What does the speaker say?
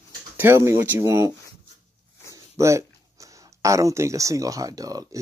Tell me what you want, but I don't think a single hot dog is.